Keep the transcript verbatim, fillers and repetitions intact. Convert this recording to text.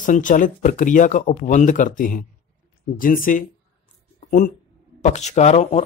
संचालित प्रक्रिया का उपबंध करते हैं जिनसे उन पक्षकारों और।